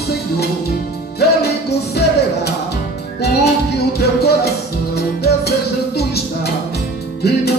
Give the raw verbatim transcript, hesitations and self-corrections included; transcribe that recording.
Senhor, Ele concederá o que o teu coração desejando está. E não